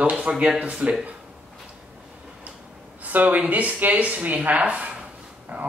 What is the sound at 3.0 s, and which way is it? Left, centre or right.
Speech, right.